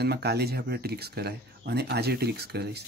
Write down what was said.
કાલે જે આપણે ટ્રિક્સ કરાય અને આજે ટ્રિક્સ કરાવીશ.